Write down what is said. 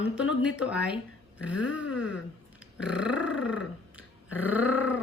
Ang tunog nito ay R, R, R.